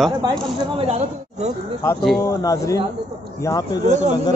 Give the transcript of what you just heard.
हाँ तो नाजरीन, यहाँ पे जो है तो लंगर।